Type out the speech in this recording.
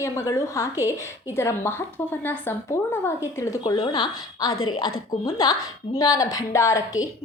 ನಿಯಮಗಳು ಹಾಗೆ ಇದರ ಮಹತ್ವವನ್ನು ಸಂಪೂರ್ಣವಾಗಿ ತಿಳಿದುಕೊಳ್ಳೋಣ. ಆದರೆ ಅದಕ್ಕೂ ಮುನ್ನ ಜ್ಞಾನ ಭಂಡಾರಕ್ಕೆ.